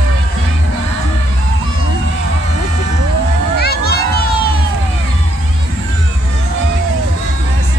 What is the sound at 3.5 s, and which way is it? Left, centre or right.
Crowd, left.